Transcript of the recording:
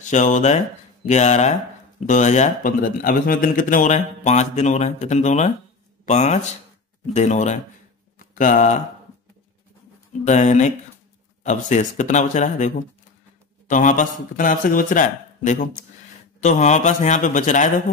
14/11/2015 दिन। अब इसमें दिन कितने हो रहे हैं? 5 दिन हो रहे हैं। कितने दिन हो रहे हैं? 5 दिन हो रहे हैं। का दैनिक अवशेष कितना बच रहा है? देखो तो हमारे पास कितना अवशेष बच रहा है, देखो तो हमारे पास यहाँ पे बच रहा है, देखो।